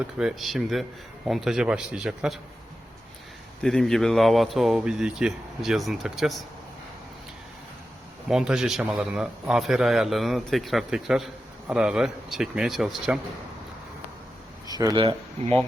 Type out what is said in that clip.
Ve şimdi montaja başlayacaklar. Dediğim gibi Lavato OBD2 cihazını takacağız. Montaj aşamalarını, AFR ayarlarını tekrar tekrar ara ara çekmeye çalışacağım. Şöyle.